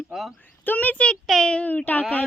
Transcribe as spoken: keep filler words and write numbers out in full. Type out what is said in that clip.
हा? तुम्हीच एकटे टाकायला.